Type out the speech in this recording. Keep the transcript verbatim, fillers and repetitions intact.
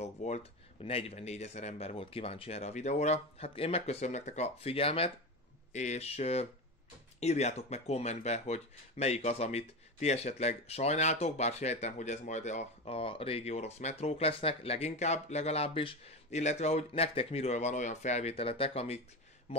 Volt, hogy negyvennégyezer ember volt kíváncsi erre a videóra. Hát én megköszönöm nektek a figyelmet, és írjátok meg kommentbe, hogy melyik az, amit ti esetleg sajnáltok, bár sejtem, hogy ez majd a, a régi orosz metrók lesznek, leginkább legalábbis, illetve hogy nektek miről van olyan felvételetek, amit